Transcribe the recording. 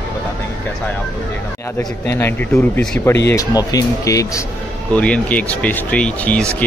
बताते हैं कि कैसा है, आप लोग देखना। यहाँ देख सकते हैं 92 रुपीज़ की पड़ी है एक muffin cakes, Korean cakes, pastry, cheese cake.